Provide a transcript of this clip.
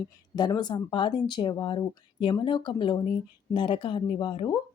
ధనము సంపాదించేవారు యమలోకంలోని నరకాన్ని వారు.